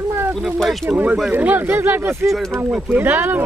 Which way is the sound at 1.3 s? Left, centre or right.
Right.